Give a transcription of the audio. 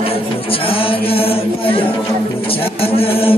Huchanga paya, huchanga.